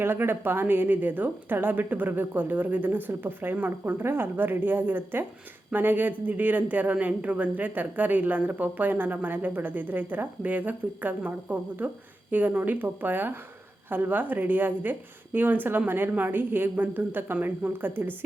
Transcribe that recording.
ಕೆಳಗಡೆ ಪಾನ್ ಏನಿದೆ ಅದು ತಳ ಬಿಟ್ಟು ಬರಬೇಕು. ಅಲ್ಲಿವರೆಗೂ ಇದನ್ನು ಸ್ವಲ್ಪ ಫ್ರೈ ಮಾಡಿಕೊಂಡ್ರೆ ಹಲ್ವಾ ರೆಡಿಯಾಗಿರುತ್ತೆ. ಮನೆಗೆ ದಿಢೀರಂತ ಯಾರೋ ನೆಂಟರು ಬಂದರೆ, ತರಕಾರಿ ಇಲ್ಲ ಅಂದರೆ ಪಪ್ಪಾಯ ಏನಾರ ಮನೇಲೇ ಬೆಳೆದಿದ್ರೆ ಈ ಥರ ಬೇಗ ಕ್ವಿಕ್ಕಾಗಿ ಮಾಡ್ಕೋಬೋದು. ಈಗ ನೋಡಿ, ಪಪ್ಪಾಯ ಹಲ್ವಾ ರೆಡಿಯಾಗಿದೆ. ನೀವು ಒಂದು ಸಲ ಮನೇಲಿ ಮಾಡಿ ಹೇಗೆ ಬಂತು ಅಂತ ಕಮೆಂಟ್ ಮೂಲಕ ತಿಳಿಸಿ.